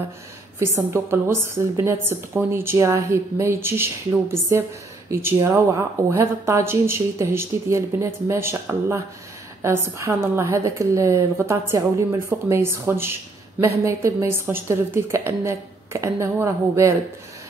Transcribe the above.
في صندوق الوصف. البنات صدقوني يجي رهيب، ما يجيش حلو بزاف، يجي روعه. وهذا الطاجين شريته جديد يا البنات، ما شاء الله، سبحان الله، هذاك الغطاء تاعو اللي من الفوق ما يسخنش، مهما يطيب ما يسخنش، ترفديه كأنه راهو بارد.